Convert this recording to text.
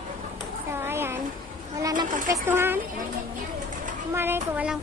So, ayan. Wala nang pagpwestuhan. Malay ko walang.